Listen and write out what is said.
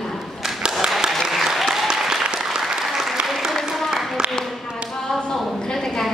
ค่ะ คุณสลาไพบูลย์นะคะก็ส่งเครื่องแต่งกาย